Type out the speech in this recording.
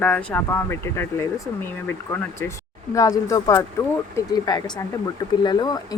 Shop ఆమె పెట్టేటట్లేదు. So మేమే పెట్టుకొని వచ్చేసి గాజులతో పాటు టిక్లీ ప్యాకెట్స్ అంటే బొట్టు పిల్లలు.